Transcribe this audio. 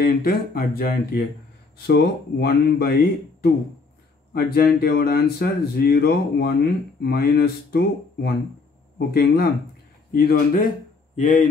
Into adjoint A. So 1 by 2. Adjoint ஏவோட answer 0 1 -2 1. ஓகேங்களா? இது வந்து ஏ.